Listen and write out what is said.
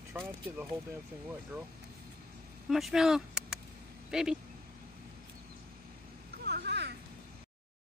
Try not to get the whole damn thing wet, girl. Marshmallow. Baby. Cool, huh?